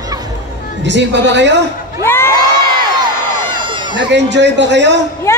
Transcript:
Gising pa ba kayo? Yes! Nag-enjoy ba kayo?